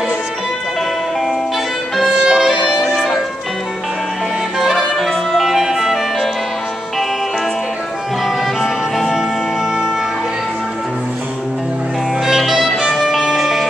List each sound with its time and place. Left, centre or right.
2.0 s music: right
2.6 s music: centre
4.7 s clarinet: centre
5.5 s music: centre
8.5 s music: centre
12.3 s music: centre